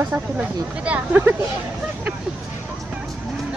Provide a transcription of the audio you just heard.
Satu lagi. Sudah.